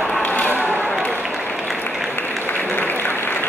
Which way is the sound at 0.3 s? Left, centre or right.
Left.